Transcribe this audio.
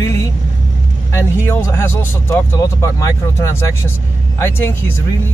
Really, and he also has also talked a lot about microtransactions. I think he's really